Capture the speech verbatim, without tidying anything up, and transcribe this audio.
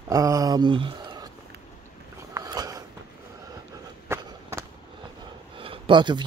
Um, but if